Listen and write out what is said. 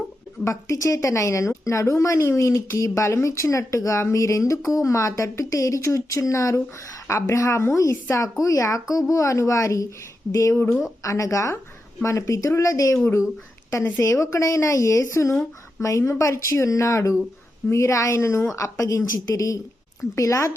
భక్తి చేతనైనను నడుమని వీనికి బలమిచ్చినట్టుగా మీరెందుకు మా తట్టు తేరి చూచున్నారు? అబ్రహాము, ఇస్సాకు, యాకోబు అనువారి దేవుడు, అనగా మన పితరుల దేవుడు తన సేవకుడైన యేసును మహిమపరిచి ఉన్నాడు. మీరాయనను అప్పగించితిరి. పిలాతు.